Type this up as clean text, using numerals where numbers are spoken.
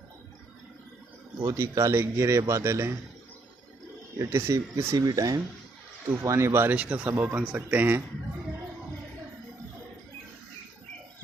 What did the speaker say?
बहुत ही काले घिरे बादल हैं, ये किसी भी टाइम तूफ़ानी बारिश का सबब बन सकते हैं।